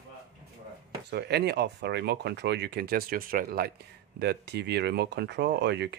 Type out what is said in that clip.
So any of a remote control, you can just use like the TV remote control, or you